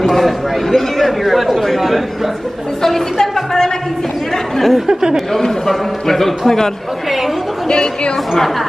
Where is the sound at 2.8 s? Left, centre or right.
Centre.